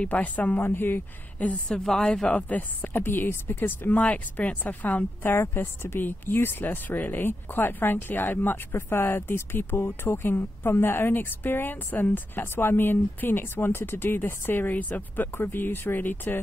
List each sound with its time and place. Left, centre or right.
0.0 s speech: left
1.9 s speech: centre; by 16.3 s left